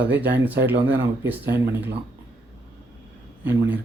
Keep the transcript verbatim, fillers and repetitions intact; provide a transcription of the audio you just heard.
அதே ஜாயின் சைடில் வந்து நம்ம பீஸ் ஜாயின் பண்ணிக்கலாம். ஜாயின் பண்ணியிருக்கேன்.